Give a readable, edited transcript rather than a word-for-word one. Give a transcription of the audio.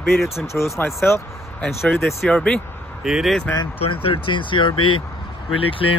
Video to introduce myself and show you the CR-V. Here it is, man, 2013 CR-V, really clean.